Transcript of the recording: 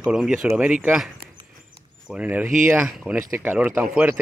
Colombia, Sudamérica, con energía, con este calor tan fuerte.